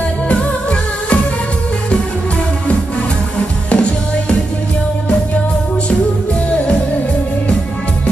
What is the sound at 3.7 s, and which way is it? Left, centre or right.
Music, left.